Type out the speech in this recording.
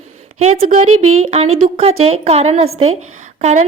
हेच गरिबी आणि दुःखाचे कारण असते. कारण.